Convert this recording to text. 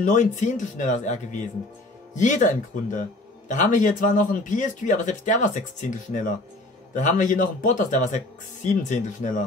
9 Zehntel schneller ist er gewesen. Jeder im Grunde. Da haben wir hier zwar noch einen Piastri, aber selbst der war 6 Zehntel schneller. Dann haben wir hier noch einen Bottas, der war 6, 7 Zehntel schneller.